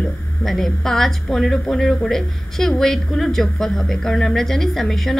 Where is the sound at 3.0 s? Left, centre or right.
Left.